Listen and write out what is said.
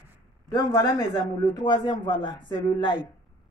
Donc voilà mes amours, le troisième, voilà, c'est le l'ail.